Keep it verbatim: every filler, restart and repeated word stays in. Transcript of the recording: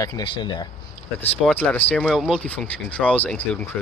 Air conditioning there. With the sports leather steering wheel, multifunction controls including cruise.